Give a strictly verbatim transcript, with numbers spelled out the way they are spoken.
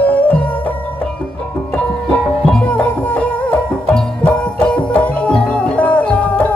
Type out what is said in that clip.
(no speech)